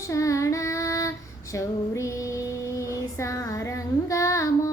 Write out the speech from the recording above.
Shauri Saranga.